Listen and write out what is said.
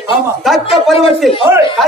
தக்க பருவத்தில்.